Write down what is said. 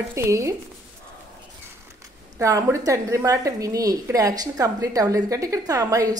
కాబట్టి రాముడు తండ్రి మాట విని, ఇక్కడ యాక్షన్ కంప్లీట్ అవ్వలేదు కాబట్టి ఇక్కడ కామా యూస్.